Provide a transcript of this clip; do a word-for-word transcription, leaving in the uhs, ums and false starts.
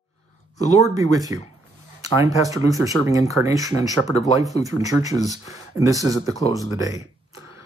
The Lord be with you. I'm Pastor Luther, serving Incarnation and Shepherd of Life Lutheran Churches, and this is At the Close of the Day.